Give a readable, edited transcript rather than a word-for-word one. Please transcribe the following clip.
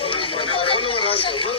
Phone number రాసుకో.